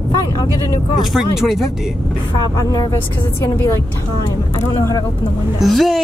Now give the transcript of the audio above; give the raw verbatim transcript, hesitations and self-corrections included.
Fine, I'll get a new car. It's freaking twenty fifty. Crap, I'm nervous because it's gonna be like time. I don't know how to open the window. They